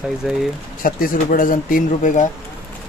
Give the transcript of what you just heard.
Size है ये? 36 रुपये डजन, 3 रुपये का।